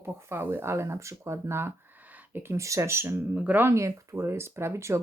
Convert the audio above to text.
Pochwały, ale na przykład na jakimś szerszym gronie, który sprawi Ci.